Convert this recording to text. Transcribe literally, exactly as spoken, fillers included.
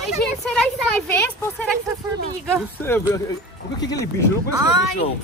Ai, gente, será que foi vespa ou será que foi formiga? Não sei, o que é aquele bicho? Eu não conheço aquele bicho, não.